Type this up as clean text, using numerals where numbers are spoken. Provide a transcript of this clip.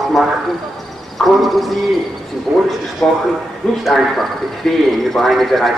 Machten, konnten sie, symbolisch gesprochen, nicht einfach bequem über eine bereits